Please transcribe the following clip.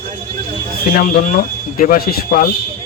শ্রীনামধন্য Debashis Pal.